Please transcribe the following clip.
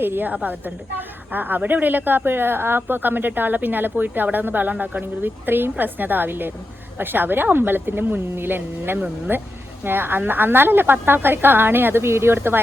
Area ആ ഭാഗത്തുണ്ട്. അവിടെ എവിടെയെങ്കിലുമൊക്കെ ആ കമന്റ് ഇട്ട ആളെ പിന്നാലെ പോയിട്ട് അവിടെ നിന്ന് ബഹളം ഉണ്ടാക്കുകയാണെങ്കിൽ ഇത് ഇത്രയും പ്രശ്നത ആവില്ലായിരുന്നു. പക്ഷെ അവർ അമ്പലത്തിന്റെ മുന്നിൽ തന്നെ നിന്ന് അന്നാലല്ലേ 10 ആൾക്കാർ കാണി അത് വീഡിയോ എടുത്ത്.